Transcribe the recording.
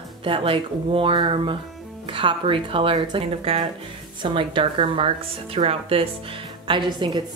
That like warm coppery color. It's kind of got some like darker marks throughout this. I just think it's